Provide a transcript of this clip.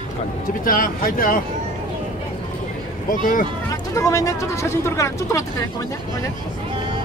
ちびちゃん入ってよ。僕。ちょっとごめんね、ちょっと写真撮るから、ちょっと待っててね、ごめんね、ごめんね。